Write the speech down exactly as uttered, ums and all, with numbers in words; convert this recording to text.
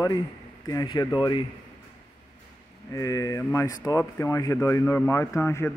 Tem a Gedore é, mais top, tem uma Gedore normal e tem uma Gedore.